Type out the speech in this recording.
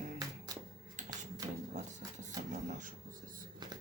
Що буде відбуватися стосовно нашого ЗСУ.